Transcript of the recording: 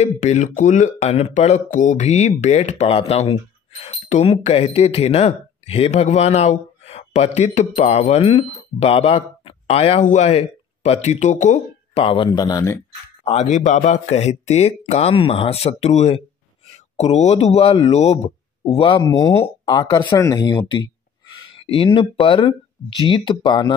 बिल्कुल अनपढ़ को भी बैठ पढ़ाता हूँ। तुम कहते थे ना, हे भगवान आओ, पतित पावन बाबा आया हुआ है पतितों को पावन बनाने। आगे बाबा कहते, काम महाशत्रु है, क्रोध व लोभ व मोह आकर्षण नहीं होती, इन पर जीत पाना।